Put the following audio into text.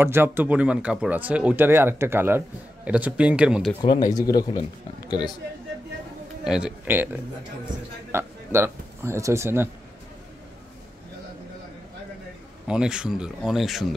পর্যাপ্ত পরিমাণ কাপড় আছে। ওইটারই আরেকটা কালার, এটা হচ্ছে পিঙ্কের মধ্যে। খোলেন না, ইজি করে খোলেন। এই যে দাঁড়ান, হয়েছে না, অনেক সুন্দর, অনেক সুন্দর।